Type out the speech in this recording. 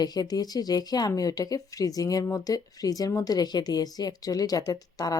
রেখে দিয়েছি। রেখে আমি ওইটাকে ফ্রিজের মধ্যে রেখে দিয়েছি অ্যাকচুয়ালি, যাতে তাড়া।